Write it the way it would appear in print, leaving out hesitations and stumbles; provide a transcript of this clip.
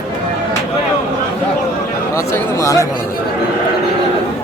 বাচ্চা কিন্তু মানে ভালো।